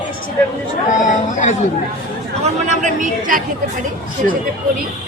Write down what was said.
এসেছি। আমার মনে হয় আমরা মিটটা খেতে পারি, সেটাতে করি।